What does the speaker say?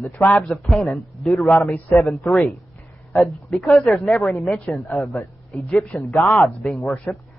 The tribes of Canaan, Deuteronomy 7:3. Because there's never any mention of Egyptian gods being worshipped,